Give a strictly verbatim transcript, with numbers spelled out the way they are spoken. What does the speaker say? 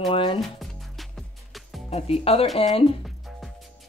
One at the other end.